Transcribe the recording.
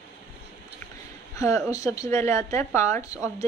हाँ, उस सबसे पहले आता है parts of the.